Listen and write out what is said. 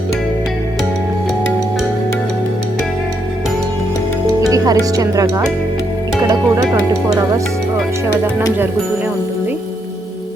ఇది హరిశ్చంద్ర ఘాట్. ఇక్కడ కూడా 24 అవర్స్ శవదహనం జరుగుతూనే ఉంటుంది.